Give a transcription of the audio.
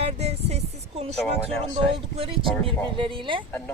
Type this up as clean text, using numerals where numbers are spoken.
Sessiz konuşmak zorunda oldukları için birbirleriyle.